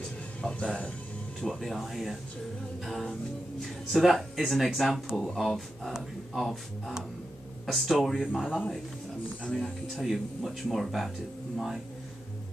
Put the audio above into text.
Up there to what they are here. So that is an example of a story of my life. I mean, I can tell you much more about it. My